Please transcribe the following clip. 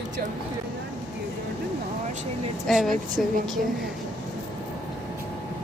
Çalışıyorlar gidiyor, gördün mü? Ağır şeyleri taşımak için Evet, tabii ki. Vagon.